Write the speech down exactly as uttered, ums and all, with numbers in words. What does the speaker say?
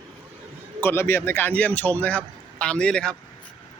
กฎระเบียบในการเยี่ยมชมนะครับ ตามนี้เลยครับ